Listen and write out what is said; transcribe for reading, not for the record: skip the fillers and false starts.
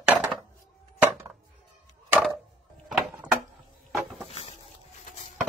(no speech)